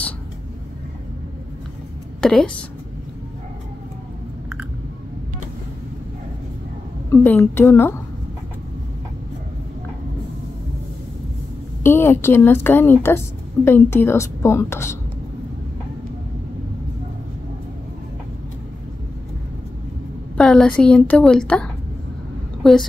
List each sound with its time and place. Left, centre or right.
2.2 s a woman's voice: centre
7.1 s a woman's voice: centre
11.8 s a woman's voice: centre
20.3 s a woman's voice: centre